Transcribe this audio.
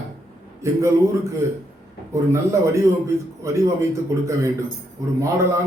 எங்கள் ஊருக்கு ஒரு நல்ல வடிவமைத்து கொடுக்க வேண்டும். ஒரு மாடலான.